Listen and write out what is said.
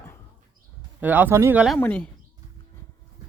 เออ เอาเท่านี้ก็แล้วมื้อนี้